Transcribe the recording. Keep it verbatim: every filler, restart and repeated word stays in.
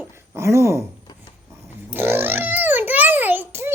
ആണോ?